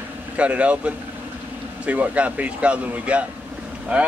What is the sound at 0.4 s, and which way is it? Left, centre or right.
Speech, centre.